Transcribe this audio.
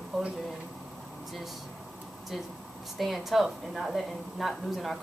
Composure and just staying tough and not losing our.